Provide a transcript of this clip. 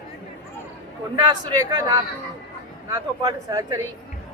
కొండా సురేఖ నాతో పాటు సహచరి.